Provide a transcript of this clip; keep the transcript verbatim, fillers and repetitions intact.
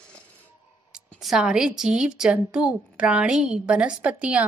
सारे जीव जंतु, प्राणी, वनस्पतियां।